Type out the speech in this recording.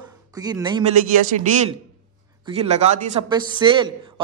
क्योंकि नहीं मिलेगी ऐसी डील, क्योंकि लगा दी सब पे सेल।